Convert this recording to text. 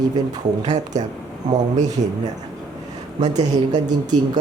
เป็นผงแทบจะมองไม่เห็นน่ะ มันจะเห็นกันจริงๆก็